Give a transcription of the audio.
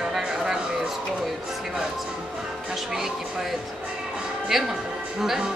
Арагви с Корой сливаются. Наш великий поэт Лермонтов, да?